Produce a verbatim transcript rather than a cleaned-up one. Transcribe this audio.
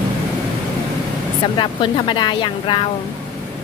สำหรับคนธรรมดาอย่างเรา